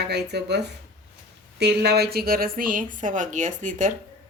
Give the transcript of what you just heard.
टाकायचं बस. तेल लावायची गरज नाही आहे सहभागी असली तर.